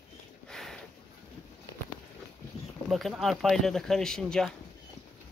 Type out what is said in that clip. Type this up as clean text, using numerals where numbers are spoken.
Bakın arpayla da karışınca.